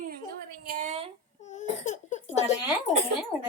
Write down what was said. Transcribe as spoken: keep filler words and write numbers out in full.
எங்க வரீங்க? வரேன் வரேன் வரேன்.